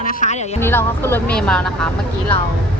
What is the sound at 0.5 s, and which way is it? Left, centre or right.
Speech, centre.